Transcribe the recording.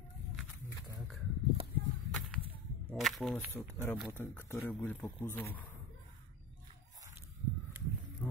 Вот так. Вот полностью работы, которые были по кузову.